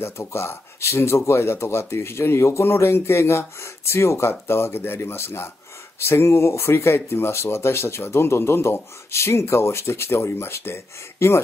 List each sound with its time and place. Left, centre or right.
0.0 s speech: left